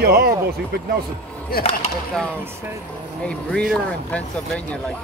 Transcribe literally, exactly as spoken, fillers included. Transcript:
You're horrible, so you picked Nelson. Yeah. But, um, a breeder in Pennsylvania, like.